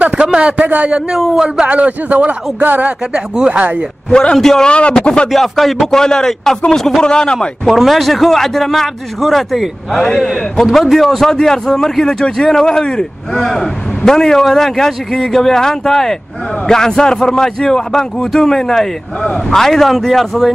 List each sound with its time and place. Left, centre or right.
0.0 s a man's voice: centre
1.1 s a man's voice: centre
1.7 s speech: right
3.1 s a man's voice: centre
3.5 s speech: right
4.1 s a man's voice: centre
4.6 s a man's voice: left
5.3 s a man's voice: centre
7.3 s a man's voice: centre